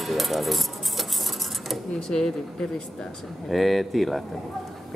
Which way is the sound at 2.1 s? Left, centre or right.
Centre.